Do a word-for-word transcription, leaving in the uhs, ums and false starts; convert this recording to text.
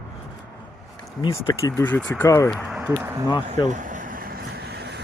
Міст такий дуже цікавий. Тут нахил.